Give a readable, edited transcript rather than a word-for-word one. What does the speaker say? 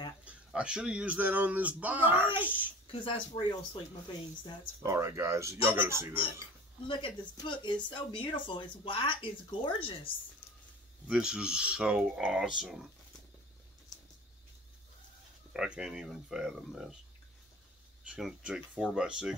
I should have used that on this box. Right? Because that's real Sweet McBeans. That's all right, guys. Y'all got to see this. Look at this book. It's so beautiful. It's white. It's gorgeous. This is so awesome. I can't even fathom this. It's going to take 4x6.